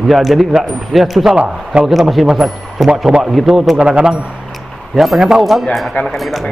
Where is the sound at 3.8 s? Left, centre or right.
Centre.